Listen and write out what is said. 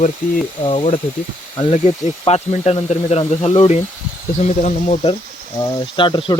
वरती ओढत होती आणि लगेच एक 5 मिनिटानंतर मित्रांनो, जसा लोड येईल तसं मित्रांनो मोटर स्टार्टर सोडत.